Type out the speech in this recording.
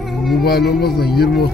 Mübahale olmazdan 20.